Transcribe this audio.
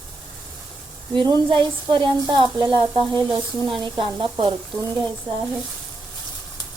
विरून जाईसपर्यंत आपल्याला आता हे लसूण आणि कांदा परतून घ्यायचा आहे.